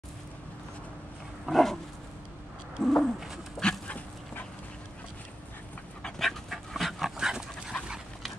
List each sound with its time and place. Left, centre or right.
1.4 s dog: centre
2.8 s bird: centre
3.2 s dog: centre
3.8 s dog: left
6.0 s dog: centre